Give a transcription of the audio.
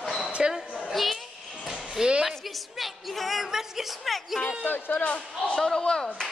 Chillin'? Yeah. Yeah. About to get smacked, you heard? About to get smacked, you heard? All right, show the world.